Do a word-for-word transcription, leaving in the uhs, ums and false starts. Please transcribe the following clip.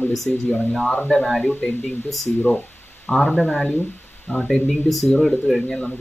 Design ചെയ്യുകയാണെങ്കിൽ ആറിന്റെ value tending to zero, ആറിന്റെ value tending to zero എടുത്തു കഴിഞ്ഞാൽ നമുക്ക്.